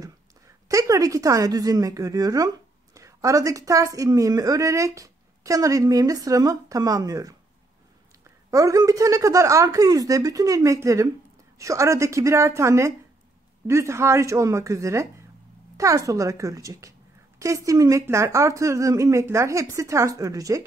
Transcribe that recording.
Tekrar iki tane düz ilmek örüyorum. Aradaki ters ilmeğimi örerek kenar ilmeğimle sıramı tamamlıyorum. Örgüm bitene kadar arka yüzde bütün ilmeklerim şu aradaki birer tane düz hariç olmak üzere ters olarak örülecek. Kestiğim ilmekler, artırdığım ilmekler hepsi ters örülecek.